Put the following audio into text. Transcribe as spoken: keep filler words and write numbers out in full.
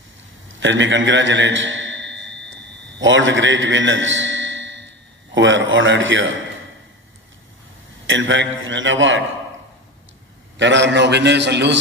Let me congratulate all the great winners who are honored here. In fact, in an award, there are no winners and losers.